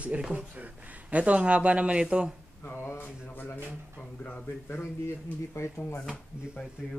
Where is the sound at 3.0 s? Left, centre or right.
Left.